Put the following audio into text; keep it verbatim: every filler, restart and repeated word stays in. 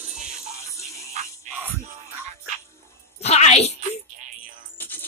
Bye!